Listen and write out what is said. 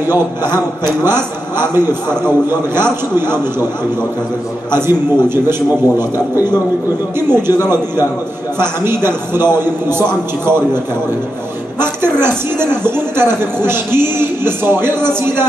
به هم پیوست، همه فرعونیان غرق شد و اینا نجات پیدا کردن. از این معجزه شما بالاتر پیدا می‌کنید. این معجزه را دیدن، فهمیدن خدای موسی هم چه کاری را کرده. وقت رسیدن به اون طرف خشکی، به ساحل رسیدن.